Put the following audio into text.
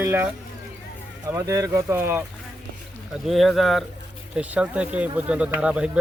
আমাদের গত 2023 সাল থেকে এই পর্যন্ত ধারাবাহিকভাবে।